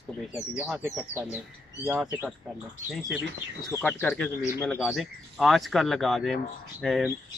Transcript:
को बेशक यहाँ से कट कर लें, यहाँ से कट कर लें, कहीं से भी इसको कट करके ज़मीन में लगा दें। आजकल लगा दें।